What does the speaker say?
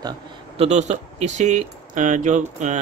तो दोस्तों इसी जो